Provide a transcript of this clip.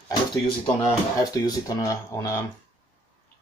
I have to use it on a.